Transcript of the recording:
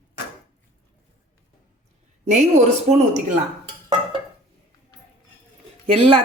நெய் 1 ஸ்பூன் ஊற்றிக்கலாம். எல்லா.